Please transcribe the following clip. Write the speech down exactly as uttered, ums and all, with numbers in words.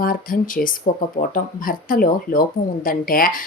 అపార్థం చేసుకోకపోవటం. భర్తలో లోపం ఉందంటే.